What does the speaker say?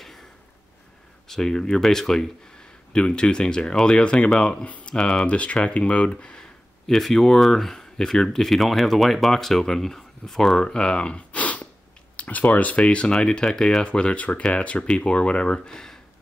So you're basically doing two things there. Oh, the other thing about this tracking mode, if you don't have the white box open for as far as face and eye detect AF, whether it's for cats or people or whatever,